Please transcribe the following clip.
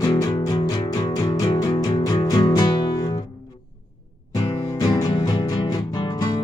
(no speech)